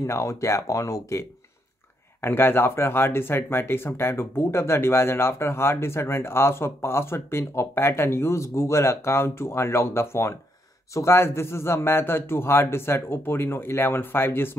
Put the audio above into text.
Now tap on OK. And guys, after hard reset, it might take some time to boot up the device, and after hard reset, when it asks for password, pin or pattern, use Google account to unlock the phone. So guys, this is a method to hard reset Oppo Reno11 5G.